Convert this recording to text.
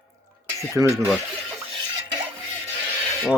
Sütümüz mü var?